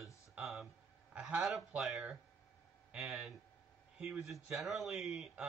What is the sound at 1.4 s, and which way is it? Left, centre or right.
Speech, centre.